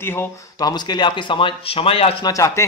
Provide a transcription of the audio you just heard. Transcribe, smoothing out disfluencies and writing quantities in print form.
हो तो हम उसके लिए आपकी क्षमा याचना चाहते।